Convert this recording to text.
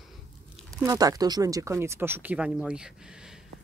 No tak, to już będzie koniec poszukiwań moich.